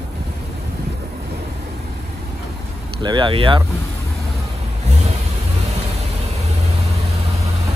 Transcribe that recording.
Le voy a guiar.